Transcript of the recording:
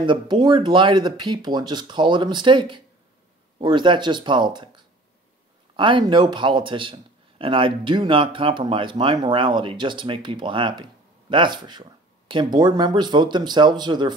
The board lie to the people and just call it a mistake? Or is that just politics? I'm no politician, and I do not compromise my morality just to make people happy. That's for sure. Can board members vote themselves or their